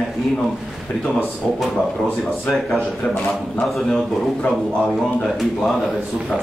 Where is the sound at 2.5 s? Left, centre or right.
Centre.